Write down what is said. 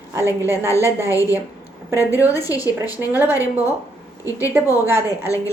അല്ലെങ്കിൽ നല്ല ധൈര്യം, പ്രതിരോധശേഷി, പ്രശ്നങ്ങൾ വരുമ്പോൾ ഇട്ടിട്ട് പോകാതെ അല്ലെങ്കിൽ.